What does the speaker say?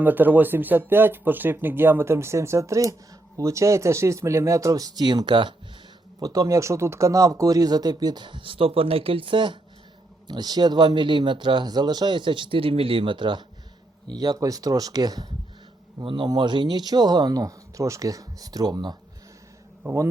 Діаметр 85, подшипник діаметром 73, получається 6 мм стінка. Потім, якщо тут канавку різати під стопорне кільце, ще 2 мм, залишається 4 мм. Якось трошки, воно може і нічого, ну трошки стрьомно. Воно.